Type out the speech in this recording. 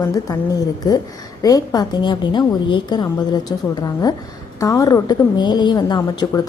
வந்து தண்ணி இருக்குது. ரேட் பார்த்தீங்க அப்படின்னா ஒரு ஏக்கர் 50 லட்சம் சொல்கிறாங்க. தார் ரோட்டுக்கு மேலேயே வந்து அமைச்சு கொடுத்து.